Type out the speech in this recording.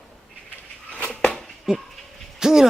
이 등이라.